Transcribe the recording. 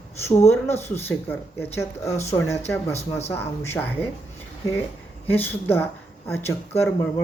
सुवर्ण सुसेकर, याच्यात सोन्याच्या भस्माचा अंश आहे. हे सुद्धा चक्कर, मळमळ.